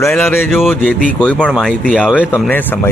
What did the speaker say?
જોડાયેલા રહેજો, જેથી કોઈ પણ માહિતી આવે તમને સમય.